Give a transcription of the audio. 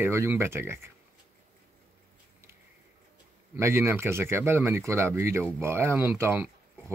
Miért vagyunk betegek? Megint nem kezdek el belemenni, korábbi videókban elmondtam,